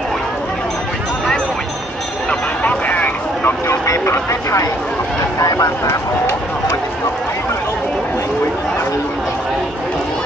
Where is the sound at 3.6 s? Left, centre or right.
Left.